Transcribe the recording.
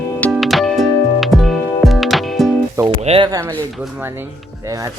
તો હે family, good morning, જય માતા.